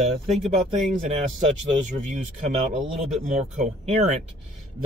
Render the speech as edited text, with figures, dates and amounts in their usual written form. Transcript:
think about things, and as such, those reviews come out a little bit more coherent.